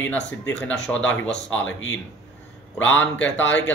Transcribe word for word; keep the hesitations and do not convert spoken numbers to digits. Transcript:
सिद्दीक़ीन शुहदा वस्सालिहीन। कुरान कहता है कि।